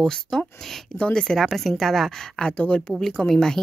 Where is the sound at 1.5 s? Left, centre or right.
Centre.